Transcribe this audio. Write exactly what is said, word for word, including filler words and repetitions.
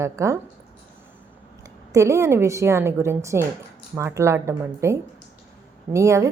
తెలియని విషయాన్ని గురించి మాట్లాడడం అంటే నీ అభి.